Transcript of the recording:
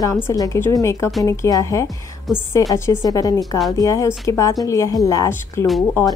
आराम से लगे जो भी मेकअप मैंने किया है उससे अच्छे से मैंने निकाल दिया है। उसके बाद मैंने लिया है लैश ग्लू और